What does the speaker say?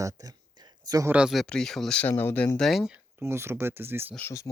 Цього разу я приїхав лише на один день, тому зробити, звісно, що зможу.